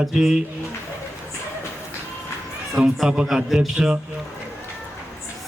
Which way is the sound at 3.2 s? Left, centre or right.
Centre.